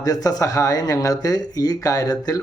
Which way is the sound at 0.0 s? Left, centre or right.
Left.